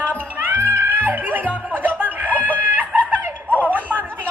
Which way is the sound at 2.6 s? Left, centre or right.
Right.